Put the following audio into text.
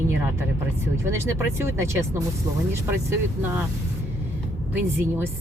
Генератори працюють. Вони ж не працюють на чесному слові, вони ж працюють на бензині. Ось.